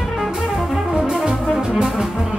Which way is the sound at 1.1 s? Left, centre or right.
Centre.